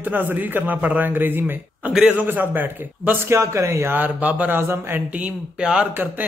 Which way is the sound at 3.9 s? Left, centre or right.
Right.